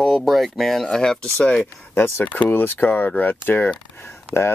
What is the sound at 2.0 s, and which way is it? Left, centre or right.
Speech, left.